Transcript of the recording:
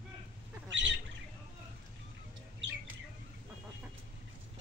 (no speech)